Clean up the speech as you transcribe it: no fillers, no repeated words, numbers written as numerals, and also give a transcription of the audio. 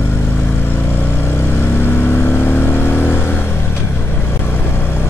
(no speech)